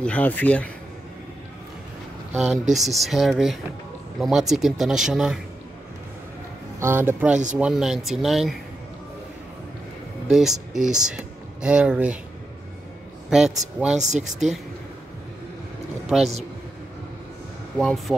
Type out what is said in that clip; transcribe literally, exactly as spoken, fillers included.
We have here, and this is Henry Pneumatic International, and the price is one ninety-nine. This is Henry Pet one sixty. The price is one four.